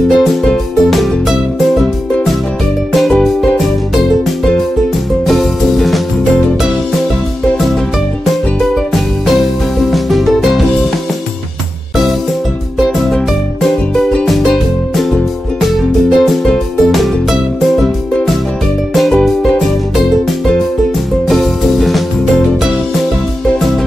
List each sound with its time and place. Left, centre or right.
0.1 s music: centre
2.9 s music: centre
5.2 s music: centre
9.9 s music: centre
12.7 s music: centre
16.1 s music: centre